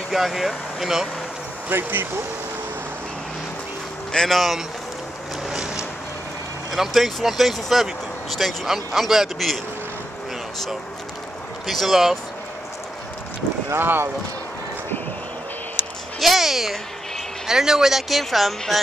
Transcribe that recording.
We got here, you know, great people. And I'm thankful. I'm thankful for everything. Just thankful. I'm glad to be here. You know, so peace and love. And I holler. Yay! I don't know where that came from, but.